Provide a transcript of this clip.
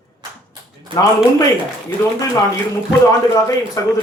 நான் உண்மைங்க, இது வந்து நான் 30 ஆண்டுகளாக என் சகோதரி.